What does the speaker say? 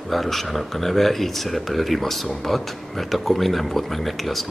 Városának a neve így szerepel Rimaszombat, mert akkor még nem volt meg neki a